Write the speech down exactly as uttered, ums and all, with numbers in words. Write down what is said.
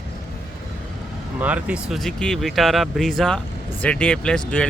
Maruti Suzuki Vitara Brezza Z D I plus dual.